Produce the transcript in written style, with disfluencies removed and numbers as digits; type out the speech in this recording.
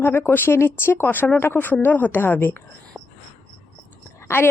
ভাবে কষিয়ে নিচ্ছি। কষানোটা খুব সুন্দর হতে হবে। আর।